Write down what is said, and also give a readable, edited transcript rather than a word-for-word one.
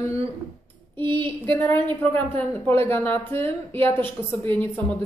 I generalnie program ten polega na tym, ja też go sobie nieco modyfikuję.